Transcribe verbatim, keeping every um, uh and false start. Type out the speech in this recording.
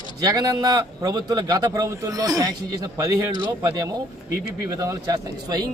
జగనన్న ప్రభుత్వంలో, గత ప్రభుత్వంలో శాంక్షన్ చేసిన పదిహేడులో పదేమో పీపీపీ విధానాలు చేస్తాయి స్వయం.